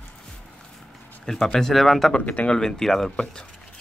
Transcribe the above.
El papel se levanta porque tengo el ventilador puesto.